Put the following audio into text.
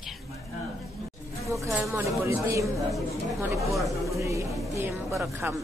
Bo khe Manipuri team, Manipuri team borok kham.